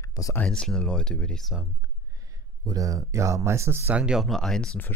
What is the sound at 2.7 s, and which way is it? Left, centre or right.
Speech, right.